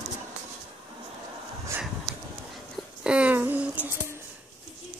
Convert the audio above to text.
And.